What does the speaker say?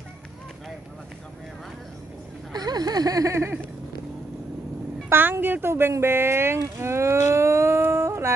Panggil tuh Beng Beng. Oh.